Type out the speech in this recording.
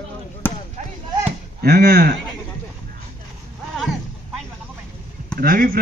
ஏங்க ரவி.